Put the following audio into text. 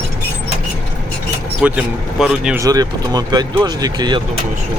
Потім пару днів жари, потім опять дождики. Я думаю, що